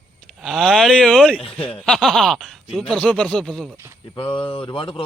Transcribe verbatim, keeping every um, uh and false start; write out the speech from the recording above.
അടിപൊളി, super super super super. ഇപ്പോൾ ഒരുപാട്.